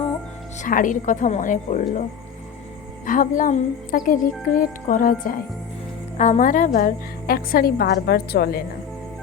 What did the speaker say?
শাড়ির কথা মনে পড়লো। ভাবলাম তাকে রিক্রিয়েট করা যায়। আমার আবার এক শাড়ি বারবার চলে না।